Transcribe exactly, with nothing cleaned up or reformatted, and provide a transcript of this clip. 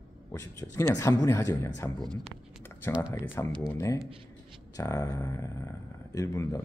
오십 초. 그냥 삼 분에 하죠. 그냥 삼 분. 딱 정확하게 삼 분에 자, 일 분.